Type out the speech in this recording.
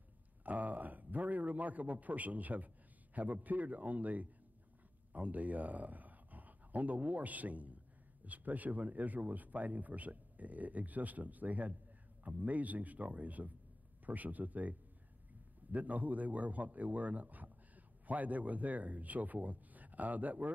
Very remarkable persons have appeared on the war scene, especially when Israel was fighting for existence. They had amazing stories of persons that they didn't know who they were, what they were, and why they were there, and so forth, that were